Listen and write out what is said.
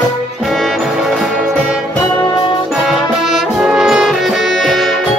(no speech)